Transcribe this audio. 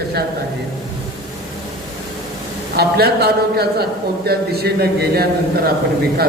कशात आहे, आपल्या तालुक्याचा कोणत्या दिशेनं गेल्यानंतर आपण विकास.